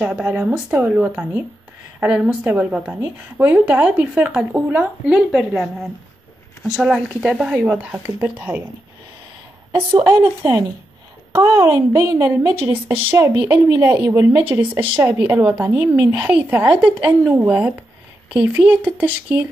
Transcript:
على المستوى الوطني، ويدعى بالفرقة الأولى للبرلمان. إن شاء الله الكتابة هي واضحة، كبرتها يعني. السؤال الثاني: قارن بين المجلس الشعبي الولائي والمجلس الشعبي الوطني من حيث عدد النواب، كيفية التشكيل.